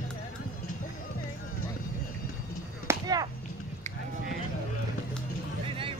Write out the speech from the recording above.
Yeah.